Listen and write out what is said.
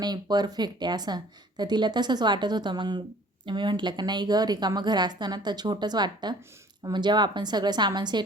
नाही, परफेक्ट आहे असं. तर तिला तसंच वाटत होतं. मग मी म्हटलं का नाही गं, रिकामं घर असताना तर छोटंच वाटतं. मग जेव्हा आपण सगळं सामान सेट.